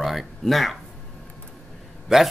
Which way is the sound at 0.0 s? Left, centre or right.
Centre.